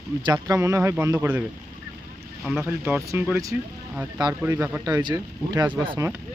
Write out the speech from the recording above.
যাত্রা মনে হয় বন্ধ করে দেবে। আমরা খালি দর্শন করেছি, আর তারপরেই ব্যাপারটা হয়েছে উঠে আসবার সময়।